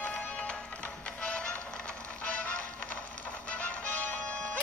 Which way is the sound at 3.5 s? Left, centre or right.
Left.